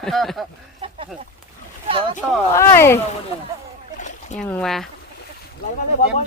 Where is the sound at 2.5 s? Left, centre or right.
Centre.